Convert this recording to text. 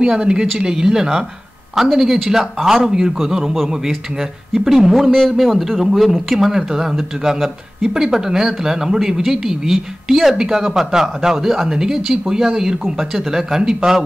அந்த நிகழ்ச்சியில் இல்லைன்னா அந்த நிகழ்ச்சியில் ஆரவ் இருக்கிறதும் ரொம்ப ரொம்ப வேஸ்ட்டுங்க. இப்படி மூணு பேருமே வந்துட்டு ரொம்பவே முக்கியமான இடத்துல தான் வந்துட்டு இருக்காங்க. இப்படிப்பட்ட நேரத்தில் நம்மளுடைய விஜய் டிவி டிஆர்பிக்காக பார்த்தா, அதாவது அந்த நிகழ்ச்சி பொய்யாக இருக்கும் பட்சத்தில் கண்டிப்பாக